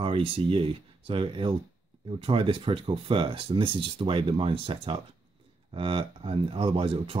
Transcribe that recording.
RECU. So it'll try this protocol first, and this is just the way that mine's set up. And otherwise it'll try